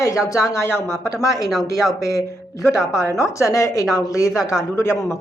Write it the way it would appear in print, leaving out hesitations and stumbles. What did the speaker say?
ယောက်ျား9ယောက်မှာပထမအိမ်ထောင်တစ်ယောက်ပဲလွတ်တာပါတယ်နော်။ကျန်တဲ့အိမ်ထောင်၄သက်ကလူလွတ်တယောက်မှမ